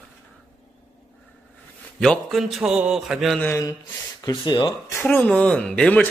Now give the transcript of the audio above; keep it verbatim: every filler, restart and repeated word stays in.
역 근처 가면은 글쎄요, 투룸은 매물.